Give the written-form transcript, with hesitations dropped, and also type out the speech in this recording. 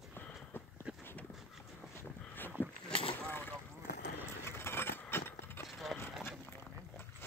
Slow momentum, you know what I mean?